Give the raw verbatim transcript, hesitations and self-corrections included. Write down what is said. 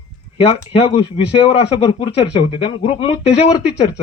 ह्या ह्या गोष् विषयावर असं भरपूर चर्चा होते, त्यामुळे ग्रुप मग त्याच्यावरती चर्चा.